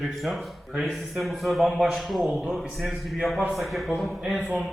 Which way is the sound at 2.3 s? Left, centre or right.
Right.